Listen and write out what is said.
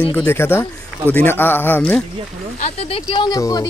इनको देखा था पुदीना आ में। तो।